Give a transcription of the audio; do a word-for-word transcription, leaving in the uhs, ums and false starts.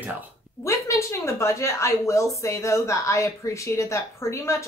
Tell. With mentioning the budget, I will say though that I appreciated that pretty much